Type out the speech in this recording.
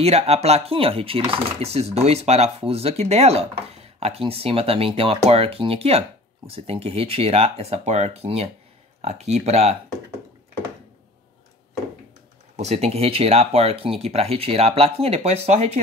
Tira a plaquinha, ó, retira esses dois parafusos aqui dela, ó. Aqui em cima também tem uma porquinha aqui, ó. Você tem que retirar essa porquinha aqui pra... Você tem que retirar a porquinha aqui pra retirar a plaquinha, depois é só retirar.